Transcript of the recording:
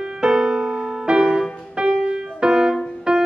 (no speech)